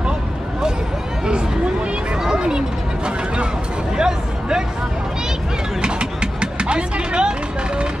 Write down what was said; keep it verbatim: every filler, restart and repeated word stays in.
Yes, next. Ice cream.